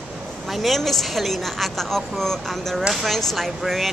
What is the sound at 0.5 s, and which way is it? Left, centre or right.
Speech, centre.